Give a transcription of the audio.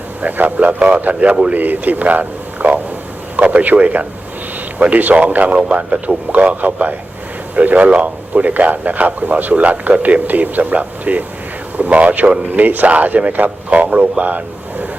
นะครับ แล้วก็ธัญบุรีทีมงานของก็ไปช่วยกัน วันที่2ทางโรงพยาบาลปทุมก็เข้าไป โดยเฉพาะรองผู้ในการนะครับ คุณหมอสุรัตน์ก็เตรียมทีมสำหรับที่คุณหมอชนนิสาใช่ไหมครับ ของโรงพยาบาล